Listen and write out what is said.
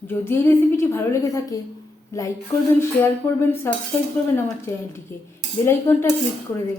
যদি এই রেসিপিটি ভালো লেগে থাকে লাইক করবেন, শেয়ার করবেন, সাবস্ক্রাইব করবেন আমার চ্যানেলটিকে, বেল আইকনটা ক্লিক করে দেবেন।